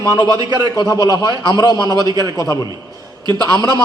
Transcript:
মানবাধিকারের কথা বলা হয়, আমরাও মানবাধিকারের কথা বলি, কিন্তু আমরা।